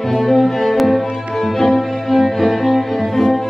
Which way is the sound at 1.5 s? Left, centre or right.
Centre.